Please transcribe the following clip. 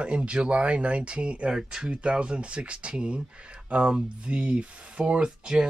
In July 2016, the fourth gen.